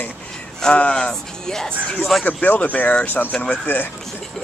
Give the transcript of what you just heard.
Yes, he's like a Build-A-Bear or something with the.